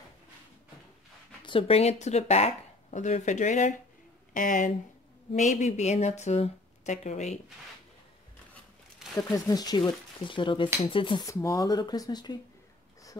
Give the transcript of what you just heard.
To bring it to the back of the refrigerator and maybe be enough to decorate the Christmas tree with this little bit, since it's a small little Christmas tree. So.